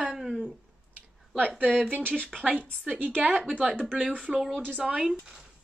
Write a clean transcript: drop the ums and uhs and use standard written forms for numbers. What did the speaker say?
Like the vintage plates that you get with like the blue floral design.